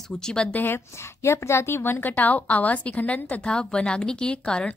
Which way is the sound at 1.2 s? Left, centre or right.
Left.